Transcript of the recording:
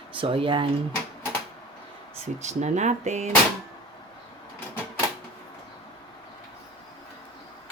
So, ayan. Switch na natin.